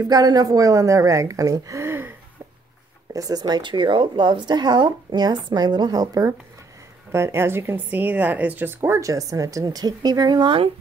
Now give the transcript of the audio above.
You've got enough oil on that rag, honey. This is my 2-year-old, loves to help. Yes, my little helper. But as you can see, that is just gorgeous, and it didn't take me very long.